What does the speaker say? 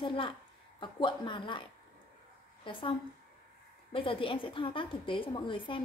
Chân lại và cuộn màn lại là xong. Bây giờ thì em sẽ thao tác thực tế cho mọi người xem.